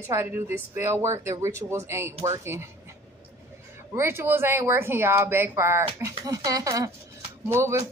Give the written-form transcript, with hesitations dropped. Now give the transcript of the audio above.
Try to do this spell work. The rituals ain't working. Rituals ain't working, y'all. Backfired. Moving.